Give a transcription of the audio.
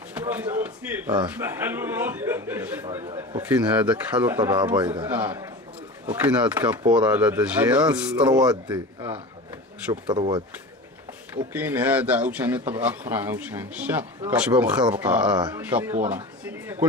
وكاين هذا كحل وطبعه بيضاء. وكاين هاد كابورا هذا géant 3D. شوف 3D. وكاين هذا عاوتاني طبعه أخرى عاوتاني الشا كتبه مخربقه. كابورا.